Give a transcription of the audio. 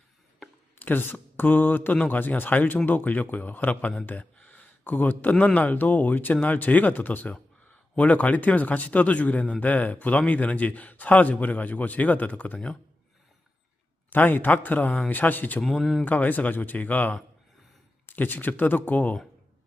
그래서 그 뜯는 과정이 한 4일 정도 걸렸고요. 허락받는데. 그거 뜯는 날도 5일째 날 저희가 뜯었어요. 원래 관리팀에서 같이 뜯어주기로 했는데 부담이 되는지 사라져 버려가지고 저희가 뜯었거든요. 다행히 닥터랑 샤시 전문가가 있어가지고 저희가 직접 뜯었고.